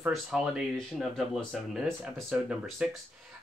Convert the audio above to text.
First holiday edition of 007 Minutes, episode number 6.